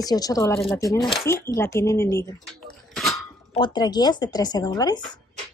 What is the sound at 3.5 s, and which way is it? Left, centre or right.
Child singing, centre.